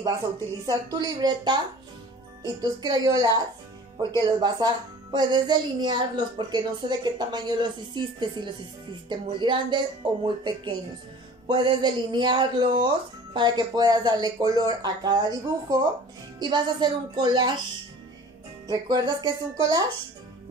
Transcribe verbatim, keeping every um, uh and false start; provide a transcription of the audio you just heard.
Vas a utilizar tu libreta y tus crayolas porque los vas a, puedes delinearlos porque no sé de qué tamaño los hiciste, si los hiciste muy grandes o muy pequeños. Puedes delinearlos para que puedas darle color a cada dibujo y vas a hacer un collage. ¿Recuerdas qué es un collage?